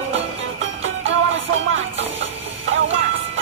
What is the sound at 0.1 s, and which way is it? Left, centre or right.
Music, right.